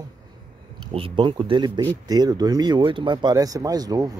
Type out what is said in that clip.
Os bancos dele bem inteiro, 2008, mas parece mais novo.